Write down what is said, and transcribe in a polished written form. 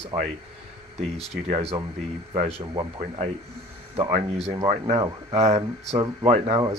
i.e. the Studio Zombie version 1.8 that I'm using right now. So right now, as